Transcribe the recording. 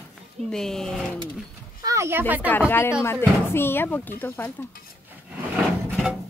De Ah, ya falta descargar el material. Sí, ya poquito falta.